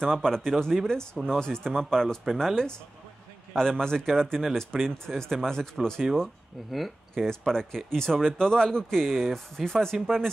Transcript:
Para tiros libres, un nuevo sistema para los penales. Además de que ahora tiene el sprint este más explosivo, que es para que. Y sobre todo algo que FIFA siempre ha